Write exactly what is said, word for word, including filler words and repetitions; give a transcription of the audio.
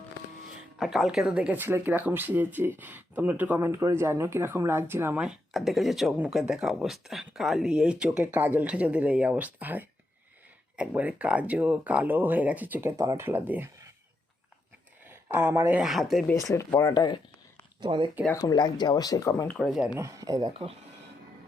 আর কালকে তো দেখেছিলে কীরকম সেজেছি, তোমরা একটু কমেন্ট করে জানো কীরকম লাগছিল আমায়। আর দেখেছো চোখ মুখের দেখা অবস্থা, কালি এই চোখে কাজল ঠাজল দিলে এই অবস্থা হয়, একবারে কাজও কালো হয়ে গেছে চোখে তলা ঠলা দিয়ে। আর আমার এই হাতের ব্রেসলেট পরাটা তোমাদের কীরকম লাগছে অবশ্যই কমেন্ট করে জানো। এই দেখো।